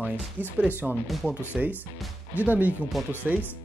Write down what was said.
Expression 1.6, Dynamic 1.6.